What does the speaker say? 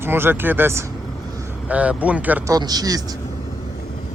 Мужики десь бункер тонн 6.